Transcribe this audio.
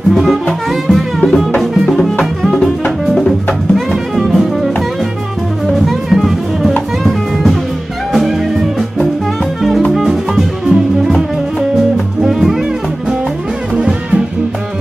(no speech)